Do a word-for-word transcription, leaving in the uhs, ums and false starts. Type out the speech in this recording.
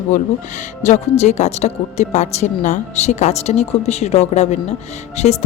বলবো, যখন যে কাজটা করতে পারছেন না সে কাজটা নিয়ে খুব বেশি রগড়াবেন না। সে।